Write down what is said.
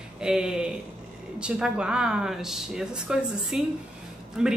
Tinta guache, essas coisas assim.